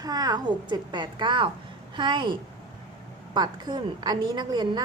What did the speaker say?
5 6 7 8 9 ให้ ปัดขึ้น อันนี้นักเรียน